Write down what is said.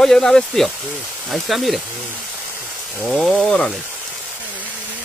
Oye, de una vez, tío. Sí. Ahí está, mire. Sí. Órale.